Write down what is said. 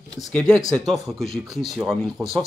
Ce qui est bien avec cette offre que j'ai prise sur Microsoft,